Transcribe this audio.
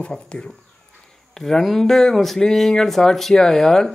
ഫഫ്തിറു. രണ്ട് മുസ്ലിമീങ്ങൾ സാക്ഷിയായാൽ.